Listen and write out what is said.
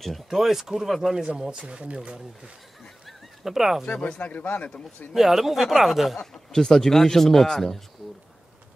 To jest kurwa dla mnie za mocne, ja tam nie ogarnię tego. Naprawdę. No. Bo jest nagrywane, to mów co innego. Nie, ale mówię prawdę. 390 mocna. Ogarniesz, kurwa.